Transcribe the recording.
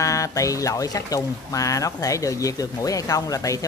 Tùy loại sát trùng mà nó có thể được diệt được muỗi hay không là tùy theo.